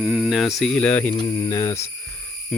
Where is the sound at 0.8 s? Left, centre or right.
Left.